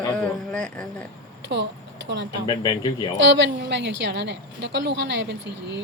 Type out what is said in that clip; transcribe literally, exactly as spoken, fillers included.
ออและอันแหละ ถั่วถั่วลันเตา อันแบนๆเขียวๆ เออเป็นแบนเขียวๆนั่นแหละแล้วก็ลูกข้างในเป็นสี